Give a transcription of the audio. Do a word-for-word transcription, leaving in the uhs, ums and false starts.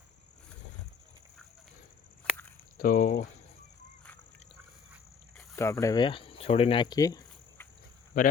તો તો આપણે હવે છોડી નાખીએ. બરાબર.